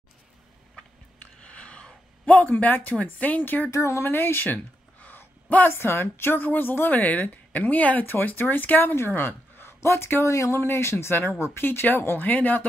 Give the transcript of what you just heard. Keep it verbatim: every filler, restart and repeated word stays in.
Welcome back to Insane Character Elimination. Last time, Joker was eliminated, and we had a Toy Story scavenger hunt. Let's go to the Elimination Center where Peachette will hand out the